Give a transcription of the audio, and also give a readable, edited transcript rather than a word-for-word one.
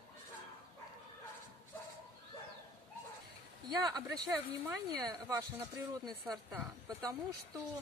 Я обращаю внимание ваше на природные сорта, потому что